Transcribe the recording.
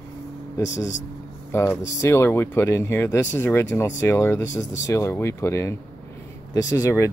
This is the sealer we put in here. This is original sealer. This is the sealer we put in. This is original.